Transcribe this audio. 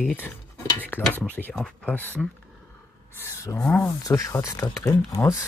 Das Glas muss ich aufpassen. So, so schaut es da drin aus.